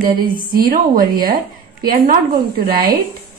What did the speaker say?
There is 0 over here. We are not going to write.